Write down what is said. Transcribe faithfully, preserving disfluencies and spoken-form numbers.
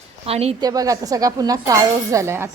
आणि इथे बघा, आता सगळा पुन्हा काळोख झालाय.